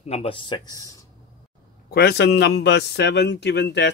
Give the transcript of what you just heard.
Number 6. Question number 7, given that